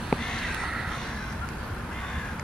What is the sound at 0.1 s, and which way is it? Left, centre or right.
Crow, centre.